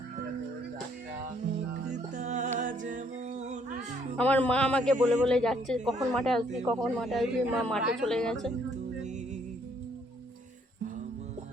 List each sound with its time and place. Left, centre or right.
1.9 s music: right
2.6 s a capella: right
4.2 s a man's voice: centre